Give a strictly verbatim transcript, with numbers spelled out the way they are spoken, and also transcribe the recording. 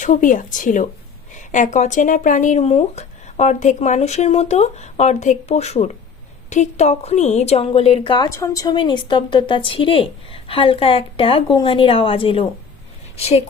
ছবি আঁকছিল, এক অচেনা প্রাণীর মুখ, অর্ধেক মানুষের মতো, অর্ধেক পশুর। ঠিক তখনই জঙ্গলের গা ছমছমে নিস্তব্ধতা ছিঁড়ে হালকা একটা গোঙানির আওয়াজ এলো। সে।